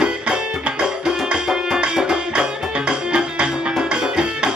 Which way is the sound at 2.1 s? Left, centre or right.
Right.